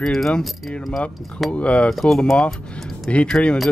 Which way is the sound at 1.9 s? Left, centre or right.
Centre.